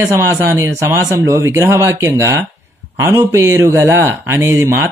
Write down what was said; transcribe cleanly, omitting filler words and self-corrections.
సమాసంలో విగ్రహవాక్యంగా అనుపేరుగల అనేది.